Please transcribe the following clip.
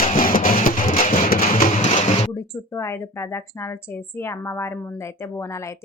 గుడి చుట్టూ 5 ప్రదక్షిణాలు చేసి అమ్మవారి ముందు అయితే బోనాలు అయితే.